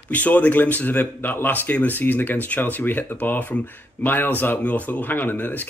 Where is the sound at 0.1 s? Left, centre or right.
Left.